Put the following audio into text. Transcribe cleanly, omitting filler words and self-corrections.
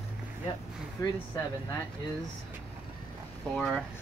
Yep, from 3 to 7. That is for